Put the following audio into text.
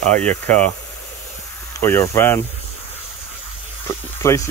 Out your car or your van. Place